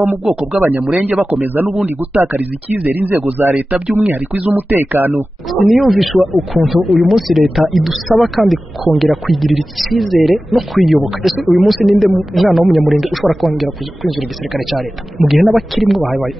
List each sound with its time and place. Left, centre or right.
0.6 s speech: right
1.0 s a man's voice: right
4.0 s speech: right
4.7 s speech: right
5.5 s speech: centre